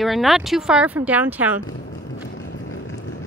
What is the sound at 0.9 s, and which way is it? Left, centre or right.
Speech, right.